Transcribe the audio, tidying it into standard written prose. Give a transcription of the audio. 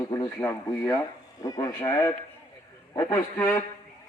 রফিকুল ইসলাম ভুইয়া রুকন সাহেব উপস্থিত।